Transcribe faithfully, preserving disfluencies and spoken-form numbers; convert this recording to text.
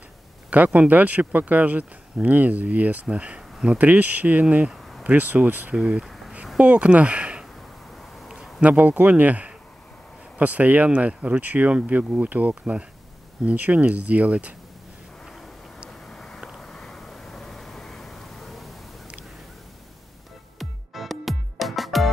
Как он дальше покажет, неизвестно. Но трещины присутствуют. Окна на балконе постоянно ручьем бегут окна. Ничего не сделать.